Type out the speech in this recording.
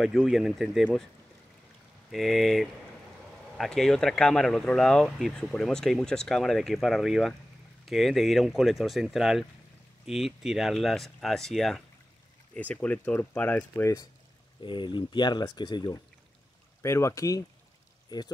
Lluvia, no entendemos. Aquí hay otra cámara al otro lado y suponemos que hay muchas cámaras de aquí para arriba que deben de ir a un colector central y tirarlas hacia ese colector para después limpiarlas, qué sé yo. Pero aquí esto